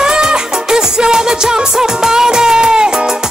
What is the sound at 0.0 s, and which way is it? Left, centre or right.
Music, right.